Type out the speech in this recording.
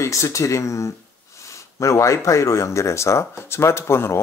익스트림을 와이파이로 연결해서 스마트폰으로.